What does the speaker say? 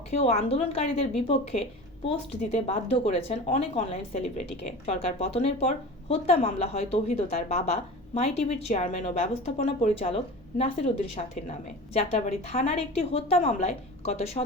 ও আন্দোলনকারীদের বিপক্ষে পোস্ট দিতে বাধ্য করেছেন অনেক অনলাইন সেলিব্রিটিকে। সরকার পতনের পর হত্যা মামলা হয় তৌহিদ ও তার বাবা মাই টিভির চেয়ারম্যান ও ব্যবস্থাপনা পরিচালক নাসির উদ্দিন সাথীর নামে। যাত্রাবাড়ি থানার একটি হত্যা মামলায় গত